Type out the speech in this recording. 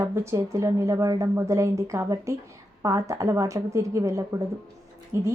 డబ్బు చేతిలో నిలబడడం మొదలైంది కాబట్టి పాత అలవాట్లకు తిరిగి వెళ్ళకూడదు. ఇది.